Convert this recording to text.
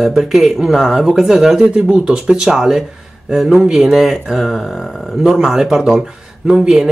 Perché una evocazione della tributo speciale non viene normale, pardon, non viene.